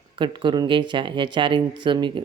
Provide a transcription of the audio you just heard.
Cut करून घ्यायच्या. ह्या 4 इंच मी.